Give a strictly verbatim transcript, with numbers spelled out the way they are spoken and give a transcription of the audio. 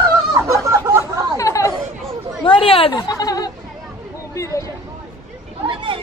Mariana.